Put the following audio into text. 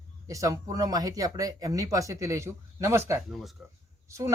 એ સંપૂર્ણ માહિતી આપણે એમની પાસેથી લઈશું. નમસ્કાર. નમસ્કાર. શું?